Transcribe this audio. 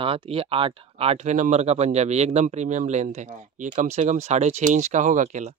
7, ये 8, आठवें नंबर का पंजाबी, एकदम प्रीमियम लेंथ है। ये कम से कम 6.5 इंच का होगा केला।